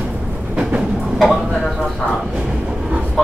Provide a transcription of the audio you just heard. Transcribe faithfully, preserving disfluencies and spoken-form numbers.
お待たせいたしました。